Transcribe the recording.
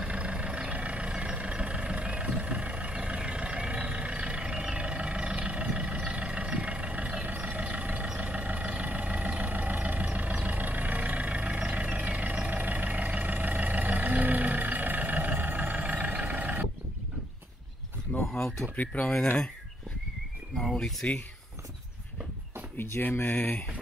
No, auto pripravené na ulici. Ideme.